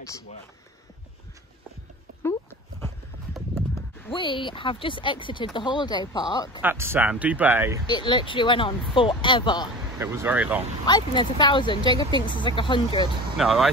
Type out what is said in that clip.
We have just exited the holiday park. At Sandy Bay. It literally went on forever. It was very long. I think there's 1,000. Jacob thinks it's like 100. No, I